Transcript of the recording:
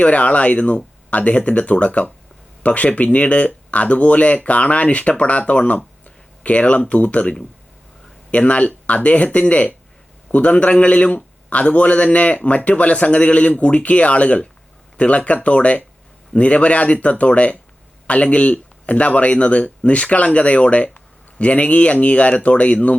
ഒരാളായിരുന്നു അദ്ദേഹത്തിന്റെ തുടക്കം. പക്ഷേ പിന്നീട് അതുപോലെ കാണാൻ ഇഷ്ടപ്പെടാത്തവണ്ണം കേരളം തൂത്തെറിഞ്ഞു. എന്നാൽ അദ്ദേഹത്തിന്റെ കുതന്ത്രങ്ങളിലും അതുപോലെ തന്നെ മറ്റു പല സംഗതികളിലും കുടുക്കിയ ആളുകൾ തിളക്കത്തോടെ, നിരപരാധിത്വത്തോടെ, അല്ലെങ്കിൽ എന്താ പറയുന്നത്, നിഷ്കളങ്കതയോടെ, ജനകീയ അംഗീകാരത്തോടെ ഇന്നും.